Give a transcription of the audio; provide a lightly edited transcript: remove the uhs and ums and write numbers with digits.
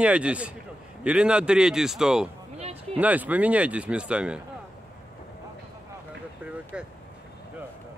Поменяйтесь. Или на третий стол. Настя, поменяйтесь местами. Надо привыкать.